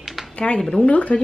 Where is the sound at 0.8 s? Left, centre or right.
Left.